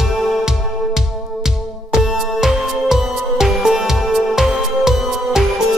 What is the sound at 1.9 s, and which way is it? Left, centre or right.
Music, centre.